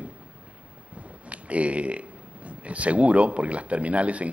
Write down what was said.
seguro, porque las terminales en